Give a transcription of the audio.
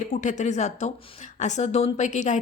कुठेतरी जातो. असं दोनपैकी काही.